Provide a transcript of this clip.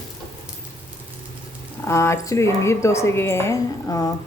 Actually ನೀರು ದೋಸೆಗೆ.